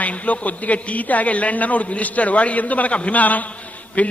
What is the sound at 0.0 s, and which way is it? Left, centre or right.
A man's voice, left.